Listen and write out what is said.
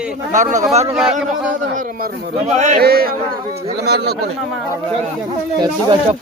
मारू नका, मारू नका. ए, ह्याला मारू नका कोणी.